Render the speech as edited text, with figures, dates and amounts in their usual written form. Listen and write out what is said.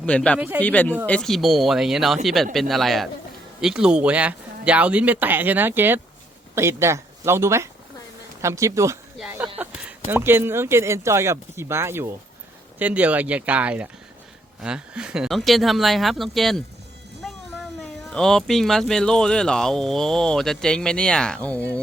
เหมือนแบบ ไม่ใช่ ที่เป็น Dream World เอสกิโมอะไรเงี้ยเนาะที่แบบเป็นอะไรอะ igloo ใช่ไหมอย่าเอาลิ้นไปแตะใช่นะเกสติดนะลองดูไหม ไม่ไม่ ทำคลิปดู อย่าอย่า น้องเกณฑ์ enjoy กับหิมะอยู่ เช่นเดียวกับเฮียกายเนี่ยอะ น้องเกณฑ์ทำอะไรครับ น้องเกณฑ์ โอ้ปิ้งมัสเมลโล่ด้วยเหรอ โอ้จะเจ๊งไหมเนี่ย โอ้